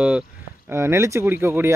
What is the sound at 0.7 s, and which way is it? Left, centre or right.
Speech, right.